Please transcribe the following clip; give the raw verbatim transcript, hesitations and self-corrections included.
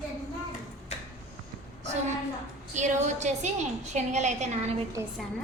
So ఈరోజు వచ్చేసి శనగలు అయితే నానబెట్టేసాను.